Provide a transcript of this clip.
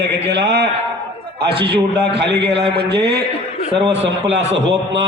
घेतलेला आहे. आशिष हुड्डा खाली गेलाय म्हणजे सर्व संपलं असं होत नाही.